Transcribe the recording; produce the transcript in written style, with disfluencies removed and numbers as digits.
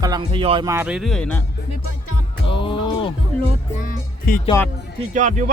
กำลังทยอยมาเรื่อยๆนะ ไม่เปิดจอด โอ้ รถนะ ที่จอดอยู่